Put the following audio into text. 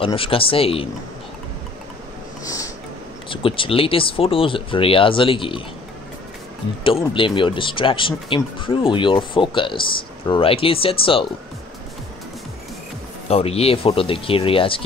Anushka Sen. So कुछ latest photos रियाज अली की। Don't blame your distraction, improve your focus. Rightly said so. और ये photo देखिए रियाज की।